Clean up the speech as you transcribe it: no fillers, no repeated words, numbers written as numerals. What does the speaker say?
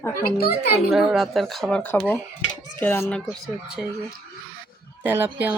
এখন আমরা রাতের খাবার খাবো। আজকে রান্না করছি হচ্ছে এই যে তেলাপিয়া।